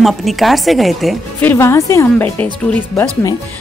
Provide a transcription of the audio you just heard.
हम अपनी कार से गए थे, फिर वहाँ से हम बैठे टूरिस्ट बस में।